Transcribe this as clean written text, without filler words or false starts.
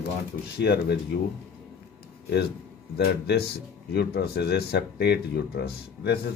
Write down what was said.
Want to share with you is that this uterus is a septate uterus. This is